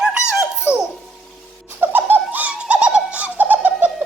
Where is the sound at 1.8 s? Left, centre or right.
Right.